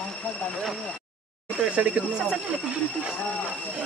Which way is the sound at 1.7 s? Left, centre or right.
Right.